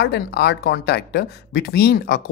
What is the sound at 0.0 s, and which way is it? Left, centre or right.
Speech, left.